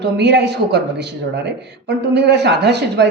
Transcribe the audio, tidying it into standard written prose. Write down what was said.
तो मी राईस कुकरमध्ये शिजवणार आहे, पण तुम्ही जर साधा शिजवायचा.